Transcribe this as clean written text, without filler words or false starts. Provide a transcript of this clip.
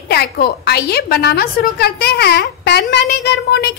Taco. आइए बनाना शुरू करते हैं। पैन मैंने गर्म होने